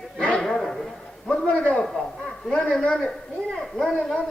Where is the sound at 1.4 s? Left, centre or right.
Left.